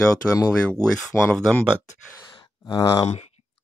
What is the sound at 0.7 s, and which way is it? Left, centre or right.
Speech, centre.